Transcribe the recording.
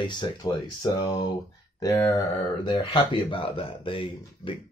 Basically. So they're happy about that. They